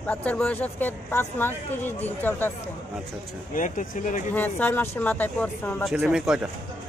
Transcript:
বাচ্চার বয়স আজকে 5 মাস 30 দিন চলতেছে। আচ্ছা আচ্ছা। হ্যাঁ, 6 মাসের মাথায় পড়ছে আমার বাচ্চা। ছেলে মেয়ে কয়টা?